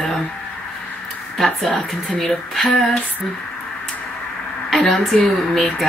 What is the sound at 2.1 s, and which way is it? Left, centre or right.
Speech, centre.